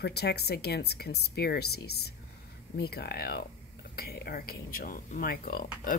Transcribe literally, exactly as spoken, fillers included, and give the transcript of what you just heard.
Protects against conspiracies. Michael. Okay, Archangel Michael.